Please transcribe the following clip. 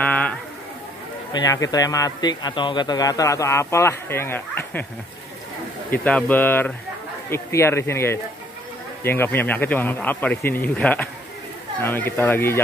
Penyakit rematik atau gatal-gatal atau apalah ya enggak. Kita berikhtiar di sini guys. Yang nggak punya penyakit cuma apa di sini juga. Namanya kita lagi.